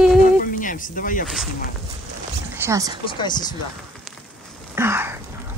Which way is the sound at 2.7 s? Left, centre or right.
Centre.